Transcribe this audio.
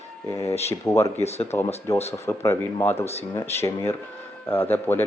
Shibu Varghese, Thomas Joseph, Praveen Madhav Singh, Shameer, അതേപോലെ.